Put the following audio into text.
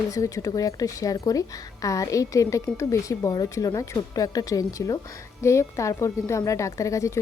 সঙ্গে ছোটো করে একটা শেয়ার করি। আর এই ট্রেনটা কিন্তু বেশি বড় ছিল না, ছোট্ট একটা ট্রেন ছিল। যাই হোক, তারপর কিন্তু আমরা ডাক্তারের কাছে চলে।